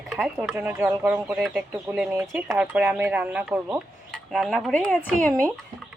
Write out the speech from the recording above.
খায়, তোর জন্য জল গরম করে এটা একটু গুলে নিয়েছি। তারপরে আমি রান্না করব। রান্নাঘরেই আছি আমি।